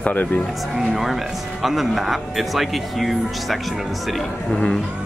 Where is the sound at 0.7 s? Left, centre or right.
Centre.